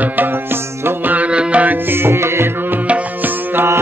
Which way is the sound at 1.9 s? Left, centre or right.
Right.